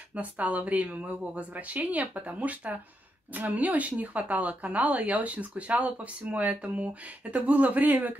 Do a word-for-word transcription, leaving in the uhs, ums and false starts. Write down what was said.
Настало время моего возвращения, потому что мне очень не хватало канала, я очень скучала по всему этому. Это было время,